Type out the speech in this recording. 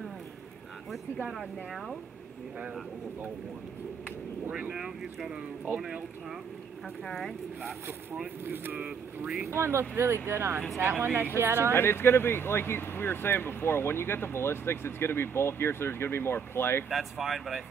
What's he got on now? He has almost all one. Right now he's got a 1L top. Okay. The front is a 3. That one looked really good on. That one that she had on. And it's going to be, like we were saying before, when you get the ballistics, it's going to be bulkier, so there's going to be more play. That's fine, but I